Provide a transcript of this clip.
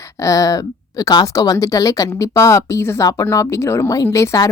Costco வந்துட்டாலே கண்டிப்பாக பீஸா சாப்பிட்ணும் அப்படிங்கிற ஒரு மைண்ட்லேயே சார்.